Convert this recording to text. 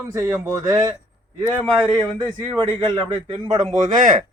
செய்யும் போது இதே மாதிரி வந்து சீழ்வடிகள் அப்படியே தென்படும் போது.